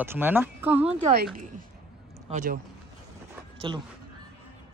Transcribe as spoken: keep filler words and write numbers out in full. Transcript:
Bathroom है ना। कहाँ जाएगी? आ जाओ, चलो।